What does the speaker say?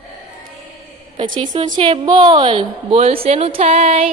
પછી શું છે? બોલ. બોલ શેનું થાય?